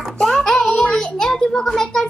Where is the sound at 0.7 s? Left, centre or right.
Left.